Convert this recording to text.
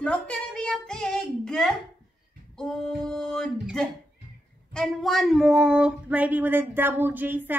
Not going to be up there. G, ud. And one more, maybe with a double G sound.